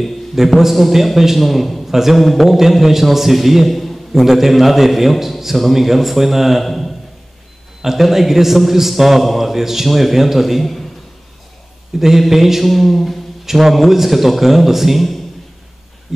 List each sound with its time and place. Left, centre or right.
0.6 s a man's voice: centre
12.0 s a man's voice: centre